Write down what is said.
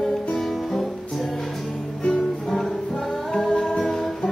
พบเธอที่บนฟากฟ้า